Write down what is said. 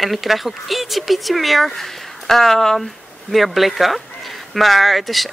En ik krijg ook ietsje pietje meer blikken. Maar het is